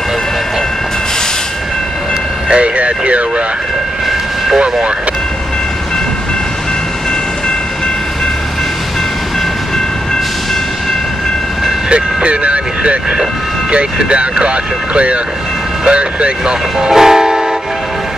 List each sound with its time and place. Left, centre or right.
2.5 s speech: right
11.9 s speech: right
16.9 s train: centre